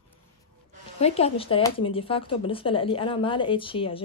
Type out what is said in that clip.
وهيك كانت مشترياتي من ديفاكتو. بالنسبة لي أنا ما لقيت شيء يعجبني.